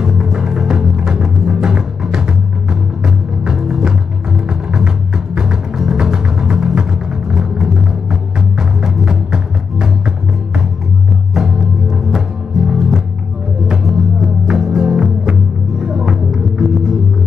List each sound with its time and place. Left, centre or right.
0.0 s music: centre